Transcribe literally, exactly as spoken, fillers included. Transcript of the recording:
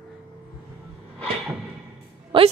Oi,